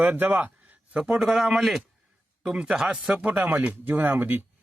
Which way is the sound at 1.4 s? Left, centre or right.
Centre.